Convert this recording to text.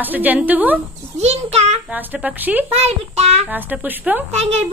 రాష్ట్ర జంతువు జింక. రాష్ట్ర పక్షి పాలపిట్ట. రాష్ట్ర పుష్పం. తంగేడు.